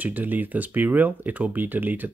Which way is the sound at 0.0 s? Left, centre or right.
Right.